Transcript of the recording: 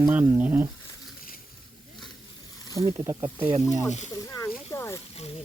มันนี่ฮะ มันมีแต่ตั๊กแตนใหญ่ ห่างนะจ้อย